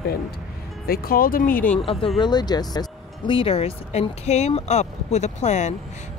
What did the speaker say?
They called a meeting of the religious leaders and came up with a plan.